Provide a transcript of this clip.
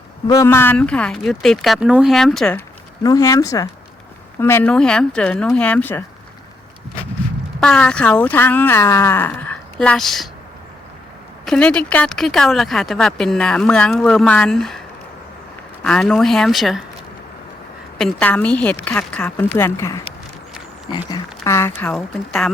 เวอร์มอนต์ค่ะ อยู่ติดกับนิวแฮมป์เชอร์ นิวแฮมป์เชอร์ บ่แม่นนิวแฮมป์เชอร์ นิวแฮมป์เชอร์ ป่าเขาทางรัฐคอนเนตทิคัตคือเก่าล่ะค่ะ แต่ว่าเป็นเมืองเวอร์มอนต์ นิวแฮมป์เชอร์ เป็นตามีเห็ดคักค่ะเพื่อนๆค่ะ เนี่ยค่ะ ป่าเขาเป็นตา